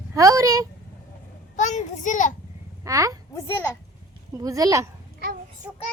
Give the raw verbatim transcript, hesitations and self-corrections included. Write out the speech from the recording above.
हो रे. पण भुजलं. आ? भुजलं. भुजलं. सुका.